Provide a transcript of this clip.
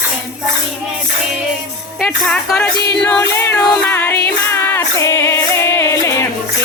એ ઠાકોરજીનું લેણું મારી માથે રે, લેણું.